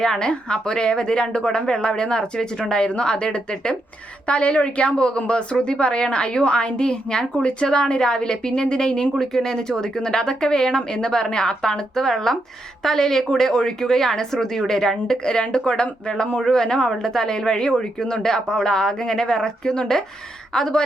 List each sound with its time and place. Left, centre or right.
0.0 s a woman's voice: centre